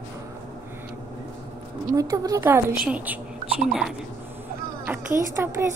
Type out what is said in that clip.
Muito obrigado, gente. De nada. Aqui está o presente.